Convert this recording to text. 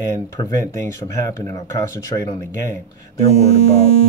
prevent things from happening or concentrate on the game. They're worried about,